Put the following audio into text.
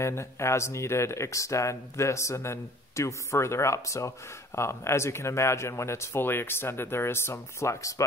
As needed, extend this and then do further up. So as you can imagine, when it's fully extended, there is some flex.